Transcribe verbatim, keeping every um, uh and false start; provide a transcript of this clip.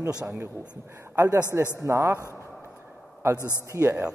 Angerufen. All das lässt nach, als es Tierärzte.